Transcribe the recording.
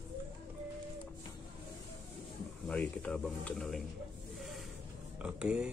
Mari kita bangun channel ini. Oke.